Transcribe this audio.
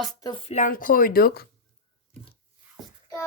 Yastığı falan koyduk.